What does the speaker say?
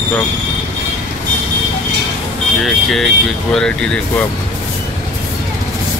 तो ये cake big variety देखो आप।